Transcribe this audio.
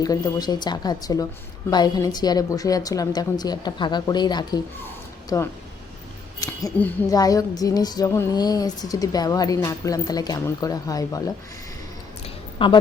ব্যালকনিতে বসে চা খাচ্ছিলো বা এখানে চেয়ারে বসে যাচ্ছিলো। আমি তো এখন চেয়ারটা ফাঁকা করেই রাখি। তো যাই হোক, জিনিস যখন নিয়ে এসেছি যদি ব্যবহারই না করলাম তাহলে কেমন করে হয় বলো। আবার।